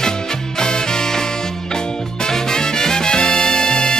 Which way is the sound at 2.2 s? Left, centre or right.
Left.